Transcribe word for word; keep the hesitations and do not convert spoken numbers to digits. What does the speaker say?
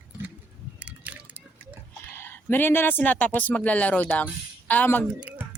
Merienda na sila tapos maglalaro dang. Ah, mag.